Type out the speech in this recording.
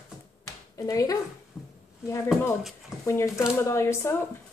And there you go. You have your mold. When you're done with all your soap,